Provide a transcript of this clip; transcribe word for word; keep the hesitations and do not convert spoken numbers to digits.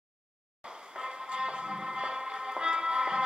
(no speech)